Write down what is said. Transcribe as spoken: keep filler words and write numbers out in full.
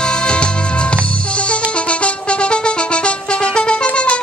(no speech)